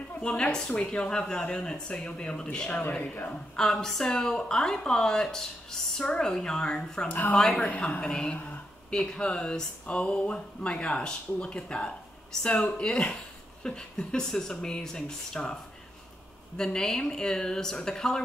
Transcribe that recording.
Well, next week you'll have that in it, so you'll be able to show it. There you go. So I bought Suro yarn from the Fiber Company because, oh my gosh, look at that. So this is amazing stuff. The name is, or the color